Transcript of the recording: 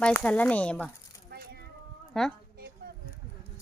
ใบสะระแหน่บ่ ฮะ